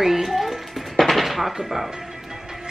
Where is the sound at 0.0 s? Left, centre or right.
Centre.